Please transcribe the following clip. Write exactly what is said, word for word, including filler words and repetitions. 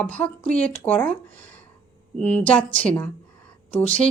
আভা ক্রিয়েট করা যাচ্ছে না। তো সেই।